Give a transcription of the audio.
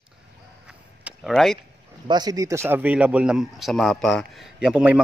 Alright? Base dito sa available na sa mapa, yan pong may